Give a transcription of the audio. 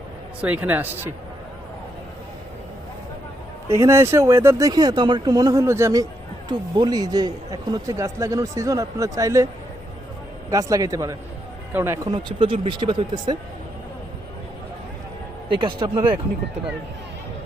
So এখানে আসছি। এখানে এসে ওয়েদার দেখে তো আমার একটু মনে হলো যে আমি একটু বলি যে এখন হচ্ছে গাছ লাগানোর সিজন, আপনারা চাইলে গাছ লাগাইতে পারেন, কারণ এখন হচ্ছে প্রচুর বৃষ্টিপাত হইতেছে। এই কাজটা আপনারা এখনই করতে পারেন।